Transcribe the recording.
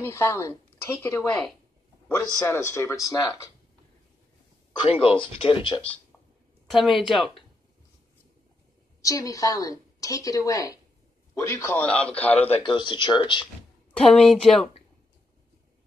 Fallon, take it away. What is Santa's favorite snack? Kringles potato chips. Tell me a joke. Jimmy Fallon, take it away. What do you call an avocado that goes to church? Tell me a joke.